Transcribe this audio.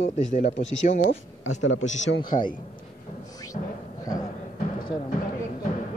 Desde la posición off hasta la posición high. High.